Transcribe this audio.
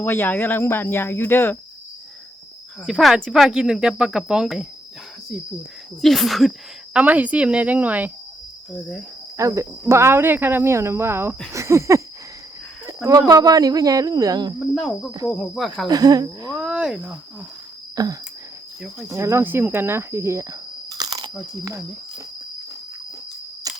ว่าอยากจะล้างบ้านอยากอยู่เด้อ สิพากินตั้งแต่ปลากระป๋อง ซีฟู้ด ซีฟู้ดเอามาให้ซีมแหน่จังหน่อย อะไรเด้ เอาเด้อบ่เอาเด้คาราเมลนั่นบ่เอา บ่นี่พ่อใหญ่เหลือง มันเน่าก็โกหกว่าคาราเมลโอ้ยเนาะเอาเดี๋ยวค่อย ๆเดี๋ยวลองชิมกันนะพี่พี่ เราชิมบ้างดิ